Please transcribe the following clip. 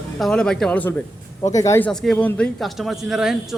তাহলে বাইকটা ভালো চলবে। ওকে গাইস, আজকে এই পর্যন্তই। কাস্টমার চিনে রাখেন।